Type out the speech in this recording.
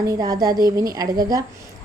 అని రాధాదేవిని అడగగా.